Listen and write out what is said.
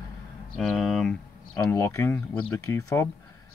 Unlocking with the key fob.